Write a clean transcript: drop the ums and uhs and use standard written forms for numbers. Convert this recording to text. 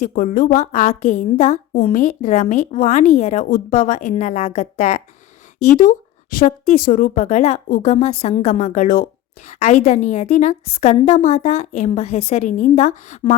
ಕೊಳ್ಳುವ ಆಕೆಯಿಂದ ಉಮೆ, ರಮೆ, ವಾಣಿಯರ ಉದ್ಭವ ಎನ್ನಲಾಗತ್ತೆ. ಇದು ಶಕ್ತಿ ಸ್ವರೂಪಗಳ ಉಗಮ ಸಂಗಮಗಳು. ಐದನೆಯ ದಿನ ಸ್ಕಂದಮಾತಾ ಎಂಬ ಹೆಸರಿನಿಂದ.